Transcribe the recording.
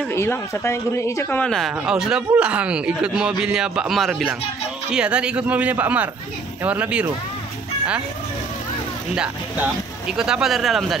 Hilang, saya tanya gurunya Ica ke mana? Oh, sudah pulang. Ikut mobilnya Pak Mar bilang. Iya, tadi ikut mobilnya Pak Mar yang warna biru. Hah? Enggak. Ikut apa dari dalam tadi?